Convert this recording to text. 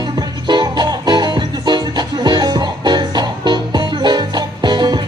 (no speech)